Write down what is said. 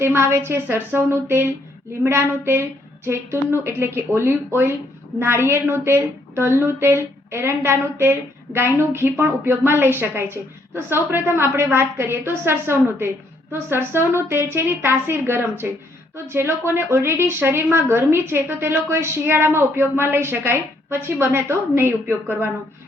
તેમાં આવે છે સરસવનું તેલ, લીમડાનું તેલ, જૈતુનનું એટલે કે ઓલિવ ઓઇલ, નાળિયેરનું તેલ, તલનું તેલ, એરંડાનું તેલ, ગાયનું ઘી પણ ઉપયોગમાં લઈ શકાય છે. તો સૌપ્રથમ આપણે વાત કરીએ તો સરસવનું તેલ. તો સરસવનું તેલ છે એની તાસીર ગરમ છે, તો જે લોકોને ઓલરેડી શરીરમાં ગરમી છે તો તે લોકોએ શિયાળામાં ઉપયોગમાં લઈ શકાય, પછી બને તો નહીં ઉપયોગ કરવાનો.